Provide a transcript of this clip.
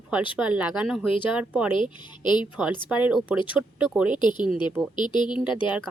False পাড় লাগানো হয়ে যাওয়ার পরে এই ফলস পাড়ের ওপরে ছোট্ট করে টেকিং দেব। এই টেকিংটা দেওয়ার